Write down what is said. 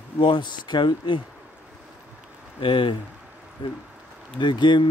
Ross County. The game